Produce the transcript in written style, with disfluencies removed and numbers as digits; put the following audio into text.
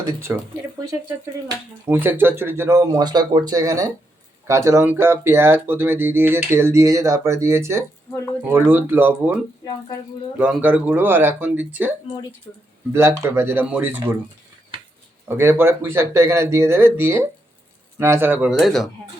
দিচ্ছ? এটা পুঁইশাক চচ্চড়ির মশলা। পুঁইশাক চচ্চড়ির জন্য মশলা করছে এখানে। কাঁচা লঙ্কা, পেঁয়াজ প্রথমে দিয়ে দিয়েছে, তেল দিয়েছে, তারপরে দিয়েছে হলুদ, হলুদ, লবণ, লঙ্কার গুঁড়ো, লঙ্কার গুঁড়ো, আর এখন দিচ্ছে মরিচ গুঁড়ো, ব্ল্যাক পেপার, যেটা মরিচ গুঁড়ো। ওকে, এরপরে পুঁই শাকটা এখানে দিয়ে দেবে, দিয়ে নাড়াচাড়া করবে, তাই তো? হ্যাঁ।